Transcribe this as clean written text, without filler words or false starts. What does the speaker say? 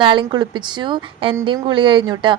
നാളെയും കുളിപ്പിച്ചു, എന്റെയും കുളി കഴിഞ്ഞു കേട്ടോ.